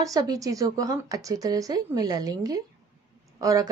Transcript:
और सभी चीज़ों को हम अच्छी तरह से मिला लेंगे। और अगर